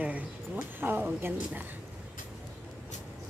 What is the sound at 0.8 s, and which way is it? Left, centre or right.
Speech, right.